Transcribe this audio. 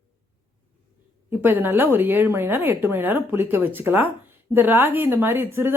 இப்போ இது நல்லா ஒரு 7 மணி நேரம் 8 மணி நேரம் புளிக்க வச்சுக்கலாம். இந்த ராகி இந்த மாதிரி சிறு